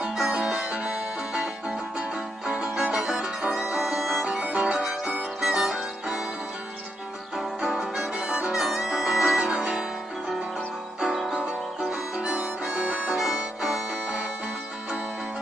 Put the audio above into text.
(no speech)